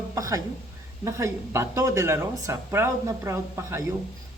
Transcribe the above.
Pa kayo na kayo, Bato de la Rosa, proud na proud pa kayo.